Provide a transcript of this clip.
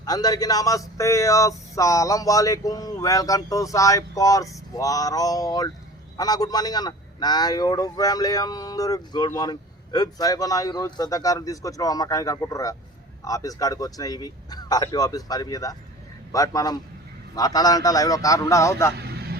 అందరికీ నమస్తే, అస్సలం వాలేకుం. Welcome to Saib cars world. అన్న గుడ్ మార్నింగ్ అన్న, నా యూట్యూబ్ ఫ్యామిలీ అందరు గుడ్ మార్నింగ్. సాయిబ్ అన్న, ఈరోజు పెద్ద కారు తీసుకొచ్చిన అమ్మకానికి అనుకుంటుర్రా? ఆఫీస్ కాడికి వచ్చిన ఇవి ఆర్టీఓ ఆఫీస్ పని మీద. బట్ మనం మాట్లాడాలంటే లైవ్లో కారు ఉండాలా వద్దా?